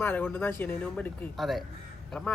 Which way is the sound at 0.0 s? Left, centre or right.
Centre.